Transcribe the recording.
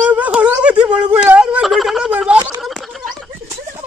मैं करोड़पति बन गयो यार, मैं लुटेला बर्बाद।